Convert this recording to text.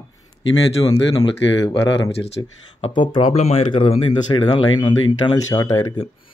இமேஜும் வந்து நம்மளுக்கு வர ஆரம்பிச்சிருச்சு. அப்போது ப்ராப்ளம் ஆகிருக்கிறது வந்து இந்த சைடு தான் லைன் வந்து இன்டர்னல் ஷார்ட் ஆகிருக்கு.